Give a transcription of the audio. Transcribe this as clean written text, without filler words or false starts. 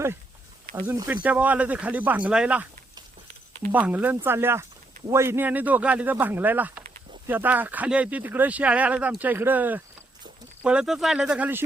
अजून पिंट्या भाऊ आले ते खाली भांगलायला, भांगलन चालल्या. वहिनी आणि दोघं आले तर भांगलायला. ते आता खाली आहे ते तिकडं शेळ्या आल्यात आमच्या इकडं, पळतच आल्या तर खाली.